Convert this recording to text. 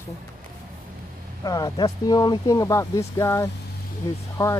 That's the only thing about this guy. His hard.